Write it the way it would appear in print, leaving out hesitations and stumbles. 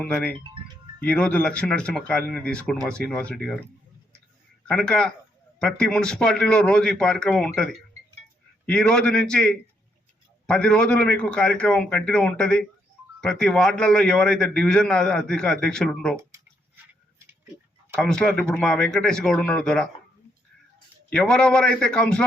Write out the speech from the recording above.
ఉందని ఈరోజు లక్ష్మీ నరసింహ కాలనీని తీసుకోండి మా శ్రీనివాసరెడ్డి గారు. కనుక ప్రతి మున్సిపాలిటీలో రోజు ఈ కార్యక్రమం ఉంటుంది. ఈ రోజు నుంచి 10 రోజులు మీకు కార్యక్రమం కంటిన్యూ ఉంటుంది. ప్రతి వార్డులలో ఎవరైతే డివిజన్ అధ్యక్షులు ఉండో, కౌన్సిలర్, ఇప్పుడు మా వెంకటేష్ గౌడ్ ఉన్నాడు దొర, ఎవరెవరైతే కౌన్సిలర్.